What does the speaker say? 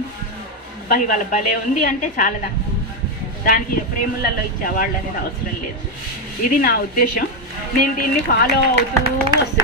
అబ్బా ఇవాళ భలే ఉంది అంటే చాలదా, దానికి ప్రేములలో ఇచ్చే అవార్డులు అనేది అవసరం లేదు. ఇది నా ఉద్దేశం. నేను దీన్ని ఫాలో అవుతూ వస్తున్నాను.